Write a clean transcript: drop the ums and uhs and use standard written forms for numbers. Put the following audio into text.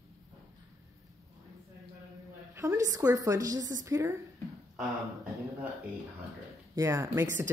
How many square footage is this, Peter? I think about 800. Yeah, it makes a